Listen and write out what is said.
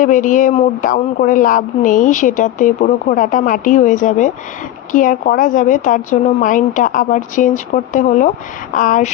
বেরিয়ে mood down করে লাভ নেই, সেটাতে পুরো ঘোরাটা মাটি হয়ে যাবে। কি আর করা যাবে, তার জন্য মাইন্ডটা আবার চেঞ্জ করতে হলো। আর।